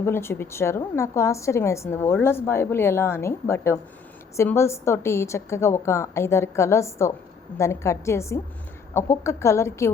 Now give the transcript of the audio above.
బైబిల్ని చూపించారు. నాకు ఆశ్చర్యం వేసింది, వర్డ్లెస్ బైబిల్ ఎలా అని. బట్ సింబల్స్ తోటి చక్కగా ఒక 5-6 కలర్స్తో దాన్ని కట్ చేసి ఒక్కొక్క కలర్కి.